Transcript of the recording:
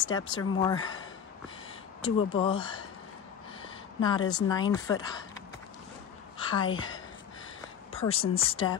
Steps are more doable, not as 9-foot high person steps.